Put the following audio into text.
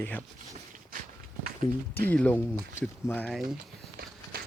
ครับ ถึงที่ลงจุดหมาย